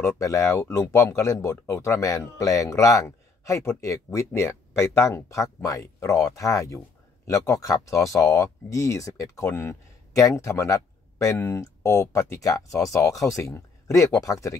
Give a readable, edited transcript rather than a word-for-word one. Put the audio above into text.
รถไปแล้วลุงป้อมก็เล่นบทอุลตร้าแมนแปลงร่างให้พลเอกวิทย์เนี่ยไปตั้งพรรคใหม่รอท่าอยู่แล้วก็ขับสส21คนแก๊งธรรมนัสเป็นโอปติกะสสเข้าสิงเรียกว่าพรรคเศรษฐ